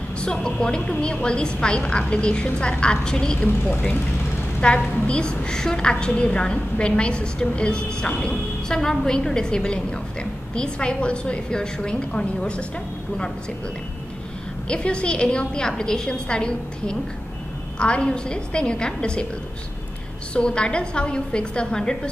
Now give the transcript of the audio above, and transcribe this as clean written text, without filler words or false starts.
So according to me, all these 5 applications are actually important, that these should actually run when my system is starting. So I'm not going to disable any of them. These 5 also, if you're showing on your system, do not disable them. If you see any of the applications that you think are useless, then you can disable those. So that is how you fix the 100%